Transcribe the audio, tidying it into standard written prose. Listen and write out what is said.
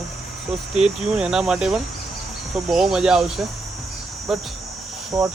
સો stay tune એના માટે પણ. તો બહુ મજા આવશે, બટ શોર્ટ.